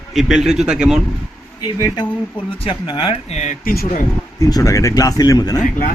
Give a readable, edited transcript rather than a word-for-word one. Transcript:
এই বেল্টের জুতা কেমন? এই বেল্টটা পড়বে হচ্ছে আপনার 300 টাকা। 300 টাকা। এটা গ্লাস হিলের মধ্যে না?